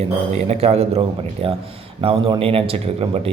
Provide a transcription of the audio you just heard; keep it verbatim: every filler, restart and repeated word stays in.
எனக்காக துரோகம் பண்ணிட்டியா? நான் வந்து உன்னையே நினச்சிட்டு இருக்கிறேன், பட்.